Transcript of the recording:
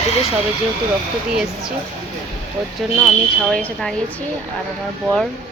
সবে যেহেতু রক্ত দিয়ে এসেছি, ওর জন্য আমি ছাওয়ায় এসে দাঁড়িয়েছি। আর আমার বর।